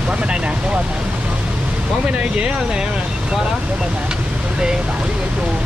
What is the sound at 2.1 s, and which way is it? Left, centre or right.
Speech, right.